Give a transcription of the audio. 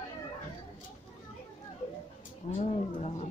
Oh,